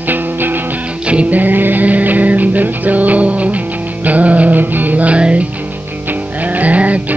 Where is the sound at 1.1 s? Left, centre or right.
Right.